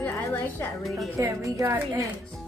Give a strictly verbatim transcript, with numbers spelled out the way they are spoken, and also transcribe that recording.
I like that radio. Okay, we got a nice.